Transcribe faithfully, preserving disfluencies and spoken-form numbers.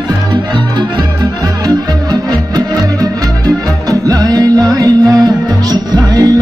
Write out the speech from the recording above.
La la la.